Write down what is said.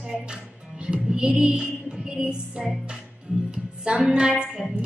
Pity, pity sake. Some nights kept.